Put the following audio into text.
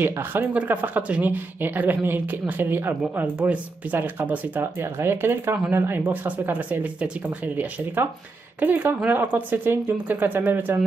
آخر. يمكنك فقط تجني يعني أرباح من خلال البونص بطريقة بسيطة للغاية. كذلك هنا ال inbox خاص بك، الرسائل التي تأتيك من خلال الشركة. كذلك هنا ال account setting، يمكنك تعمل مثلا.